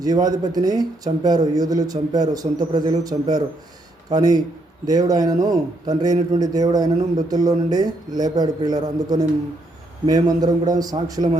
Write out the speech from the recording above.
జీవాధిపతిని చంపారు, యూదులు చంపారు, సొంత ప్రజలు చంపారు. కానీ దేవుడు ఆయనను, తండ్రి అయినటువంటి దేవుడు ఆయనను మృతుల్లో నుండి లేపాడు ప్రియులారా. అందుకని మేమందరం కూడా సాక్షులం.